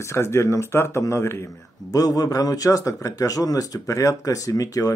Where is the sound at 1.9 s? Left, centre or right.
Left.